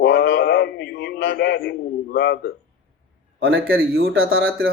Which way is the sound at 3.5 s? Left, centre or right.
Right.